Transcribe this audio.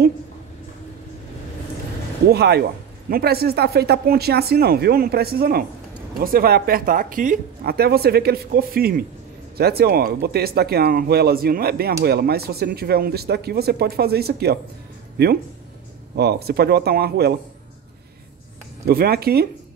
O raio, ó. Não precisa estar feita a pontinha assim não, viu? Não precisa não. Você vai apertar aqui até você ver que ele ficou firme. Certo, senhor? Eu botei esse daqui, uma arruelazinha, não é bem arruela, mas se você não tiver um desse daqui, você pode fazer isso aqui, ó. Viu? Ó, você pode botar uma arruela. Eu venho aqui.